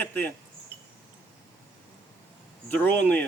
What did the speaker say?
Дрони.